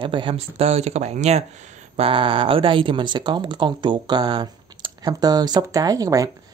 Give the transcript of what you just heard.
Về hamster cho các bạn nha. Và ở đây thì mình sẽ có một cái con chuột hamster sóc cái nha các bạn.